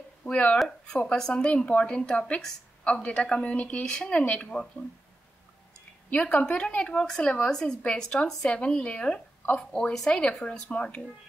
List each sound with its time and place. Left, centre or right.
0.2 s speech: centre
6.0 s speech: centre